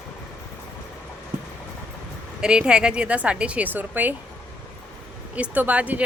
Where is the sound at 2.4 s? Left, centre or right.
Centre.